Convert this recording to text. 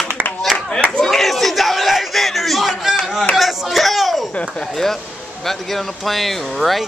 NCAA victory! Let's go! Yep. About to get on the plane right.